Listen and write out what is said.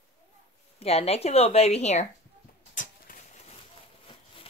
Got a naked little baby here.